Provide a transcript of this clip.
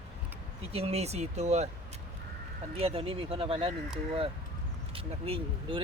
ที่จริงมีสี่ตัว พันเดียตัวนี้มีคนเอาไปแล้วหนึ่งตัว นักวิ่งดู